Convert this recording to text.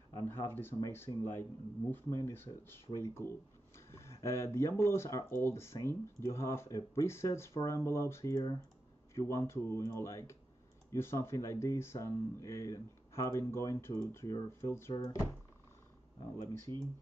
and have this amazing like movement. It's really cool. The envelopes are all the same. You have a presets for envelopes here. If you want to, like use something like this and having going to your filter. Let me see.